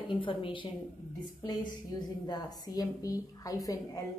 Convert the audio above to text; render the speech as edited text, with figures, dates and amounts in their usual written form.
Information displays using the cmp-l.